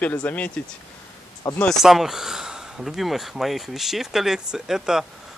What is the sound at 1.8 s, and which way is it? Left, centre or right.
Speech, centre.